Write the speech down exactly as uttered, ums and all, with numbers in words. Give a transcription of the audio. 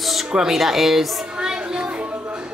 Scrummy that is.